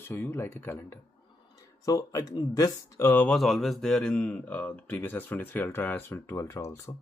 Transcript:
Show you like a calendar. So I think this was always there in the previous S23 Ultra, S22 Ultra also.